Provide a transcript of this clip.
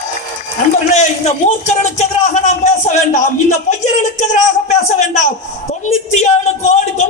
நண்பர்களே, இந்த மூர்க்கர்களுக்கு எதிராக நாம் பேச வேண்டாம், இந்த பொய்யர்களுக்கு எதிராக பேச வேண்டாம். 97 கோடி.